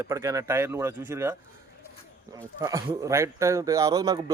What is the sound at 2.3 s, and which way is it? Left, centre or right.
Speech, centre.